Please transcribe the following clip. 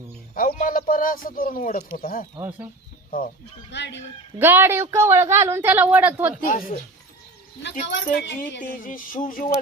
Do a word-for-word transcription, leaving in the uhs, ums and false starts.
अहो, मला पर असं धरून ओढत होता हा. असं. हो. गाडी कवळ घालून त्याला ओढत होती. तिथं जी ती जी शिवजी.